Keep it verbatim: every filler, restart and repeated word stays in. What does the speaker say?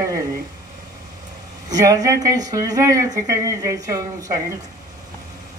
ज्या ज्या काही सुविधा या ठिकाणी द्यायच्या म्हणून सांगितलं.